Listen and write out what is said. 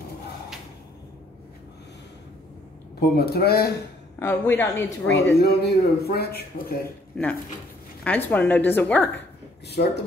Pour mettre. We don't need to read it. You don't need it in French? Okay. No. I just want to know, does it work? Start the